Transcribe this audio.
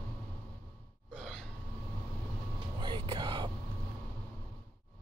Wake up.